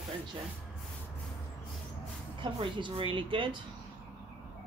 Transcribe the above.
French, yeah. The coverage is really good.